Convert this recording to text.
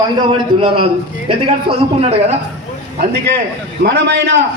వంగబడి దున్నరాదు, ఎందుకంటే చదువుకున్నాడు కదా. అందుకే మనమైనా.